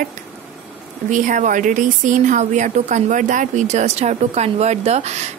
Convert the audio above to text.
We have already seen how we have to convert that. We just have to convert the